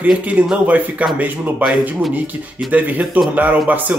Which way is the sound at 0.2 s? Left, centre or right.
Right.